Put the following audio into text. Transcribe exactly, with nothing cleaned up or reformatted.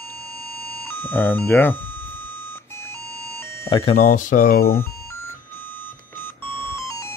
And yeah, I can also